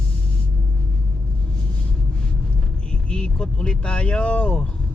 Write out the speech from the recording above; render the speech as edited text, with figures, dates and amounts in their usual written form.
Iikot ulit tayo.